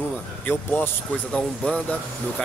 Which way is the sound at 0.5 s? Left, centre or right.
Left.